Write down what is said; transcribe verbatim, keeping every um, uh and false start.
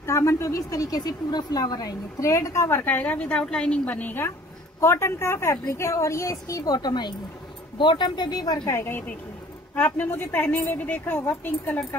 दामन पे भी इस तरीके से पूरा फ्लावर आएंगे, थ्रेड का वर्क आएगा, विदाउट लाइनिंग बनेगा, कॉटन का फैब्रिक है। और ये इसकी बॉटम आएगी, बॉटम पे भी वर्क आएगा। ये देखिए, आपने मुझे पहने हुए भी देखा होगा, पिंक कलर का।